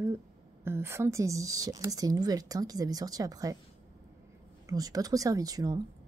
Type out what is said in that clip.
Le Fantasy. Ça, c'était une nouvelle teinte qu'ils avaient sorti après. Je m'en suis pas trop servi de celui-là.